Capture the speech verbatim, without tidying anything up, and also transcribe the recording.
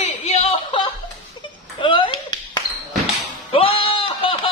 Yo. Oi. Wow.